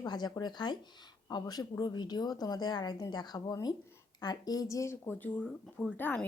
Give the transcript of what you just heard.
ভাজা করে খাই। অবশ্যই পুরো ভিডিও তোমাদের আর একদিন দেখাবো আমি। আর এই যে কচুর ফুলটা আমি।